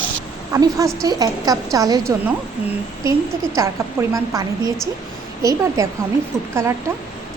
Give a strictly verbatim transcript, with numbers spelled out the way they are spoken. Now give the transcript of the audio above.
আমি ফার্স্টে এক কাপ চালের জন্য তিন থেকে চার কাপ পরিমাণ পানি দিয়েছি। এইবার দেখো আমি ফুড কালারটা।